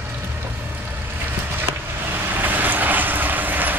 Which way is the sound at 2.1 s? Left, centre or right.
Right.